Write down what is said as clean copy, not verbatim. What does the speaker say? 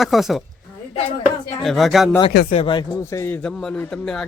નાખો છો? એ વઘાર નાખે છે ભાઈ. શું છે એ જમવાનું ઈ તમને.